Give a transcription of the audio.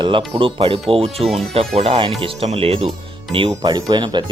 ఎల్లప్పుడూ పడిపోవచ్చు ఉండుట కూడా ఆయనకి ఇష్టం లేదు. నీవు పడిపోయిన ప్రతి